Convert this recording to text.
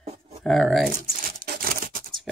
All right. Let's